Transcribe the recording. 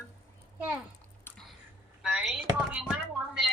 ไหนพ่อกินไหมน้ำแด